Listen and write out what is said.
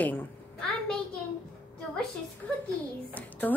I'm making delicious cookies.